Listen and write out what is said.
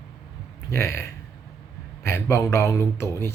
แหม แผนปองดองลุงตู่นี่